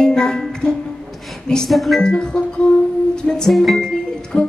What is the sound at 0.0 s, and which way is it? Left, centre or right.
Music, centre.